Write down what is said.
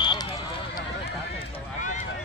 I was having damage on a little faster, so I could.